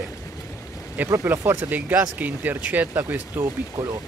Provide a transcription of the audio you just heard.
È proprio la forza del gas che intercetta questo piccolo